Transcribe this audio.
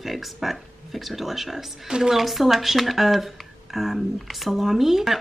Figs, but figs are delicious. Like a little selection of salami. I